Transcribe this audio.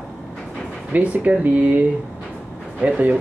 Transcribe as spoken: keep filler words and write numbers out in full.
Basically, ito yung